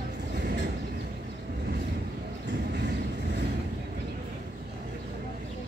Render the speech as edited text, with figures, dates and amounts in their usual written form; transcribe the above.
(no speech)